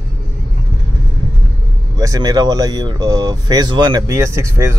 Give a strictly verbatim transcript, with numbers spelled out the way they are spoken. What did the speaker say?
वैसे मेरा वाला ये फेज़ वन है, B S six phase.